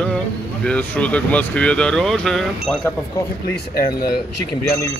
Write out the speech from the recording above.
Без шуток, в Москве дороже. One cup of coffee, please, and chicken biryani.